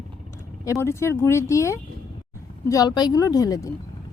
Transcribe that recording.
মরিচের গুঁড়ি দিয়ে জলপাইগুলো ঢেলে দিন।